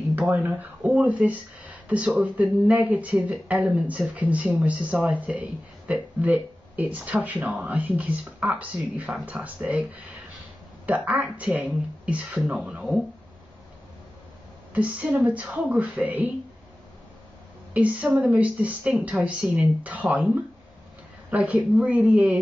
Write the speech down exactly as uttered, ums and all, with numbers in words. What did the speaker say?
Buying all of this, the sort of the negative elements of consumer society that that it's touching on, I think is absolutely fantastic. The acting is phenomenal. The cinematography is some of the most distinct I've seen in time. Like, it really